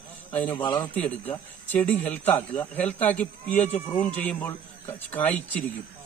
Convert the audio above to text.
അതിനെ വളർത്തിയെടുക്കുക, ചെടി ഹെൽത്താക്കുക. ഹെൽത്താക്കി PH prune ചെയ്യുമ്പോൾ കായ്ച്ചിരിക്കും.